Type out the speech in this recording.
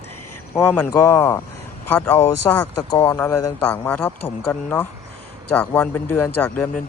เพราะว่ามันก็พัดเอาซากตะกอนอะไรต่างๆ มาทับถมกันเนาะ จากวันเป็นเดือนจากเดือนเป็น